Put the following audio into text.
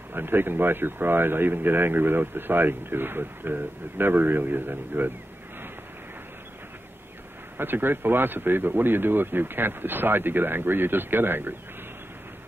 I'm taken by surprise. I even get angry without deciding to, but it never really is any good. That's a great philosophy, but what do you do if you can't decide to get angry? You just get angry.